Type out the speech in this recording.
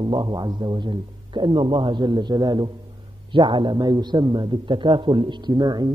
الله عز وجل، كأن الله جل جلاله جعل ما يسمى بالتكافل الاجتماعي.